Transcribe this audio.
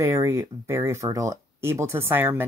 Very, very fertile, able to sire many.